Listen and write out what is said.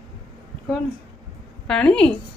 କ'ଣ ପାଣି?